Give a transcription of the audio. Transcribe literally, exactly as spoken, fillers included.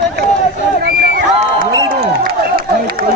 ಎರಡು.